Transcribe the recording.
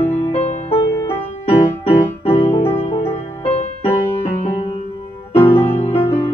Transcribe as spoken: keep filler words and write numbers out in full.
(no speech)